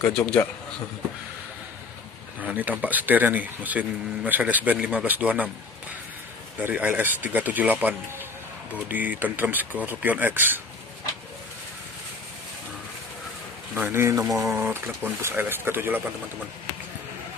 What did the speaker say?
Ke Jogja. Nah, ini tampak setirnya nih, mesin Mercedes-Benz 1526 dari ALS 378, bodi Tentrem Scorpion X. Nah, ini nomor telepon bus ALS 378 teman-teman.